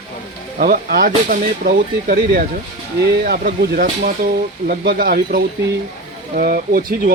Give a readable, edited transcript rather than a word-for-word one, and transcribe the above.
હવે આ જે તમે પ્રવૃત્તિ કરી રહ્યા છો એ આપણા ગુજરાતમાં તો લગભગ આવી પ્રવૃત્તિ ઓછી જોવા.